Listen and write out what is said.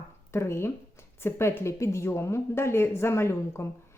3, це петлі підйому. Далі за малюнком.